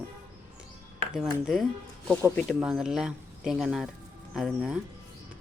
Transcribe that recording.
இது வந்து கொக்கோ பீட்டும்பாங்கல்ல, தேங்காய் நார், அதுங்க.